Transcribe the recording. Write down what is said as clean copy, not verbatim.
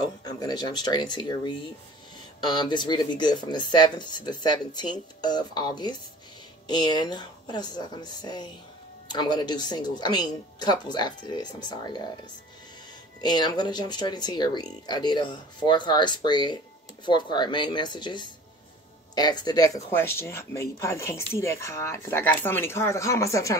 I'm going to jump straight into your read. This read will be good from the 7th to the 17th of August. And what else is I going to say? I'm going to do singles. I mean, couples after this. I'm sorry, guys. And I'm going to jump straight into your read. I did a 4-card spread, 4th card main messages. Ask the deck a question. Man, you probably can't see that card because I got so many cards. I call myself trying